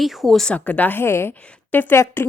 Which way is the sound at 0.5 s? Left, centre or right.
Left.